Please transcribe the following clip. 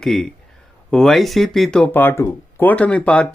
వైసీపీతో పాటు కూటమి పార్టీ.